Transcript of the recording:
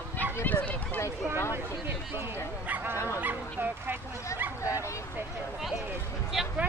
Yeah, but Fine once she gets in. So occasionally she's pulled out on the second end.